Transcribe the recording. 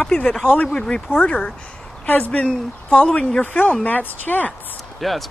Happy that Hollywood Reporter has been following your film, Matt's Chance. Yeah, it's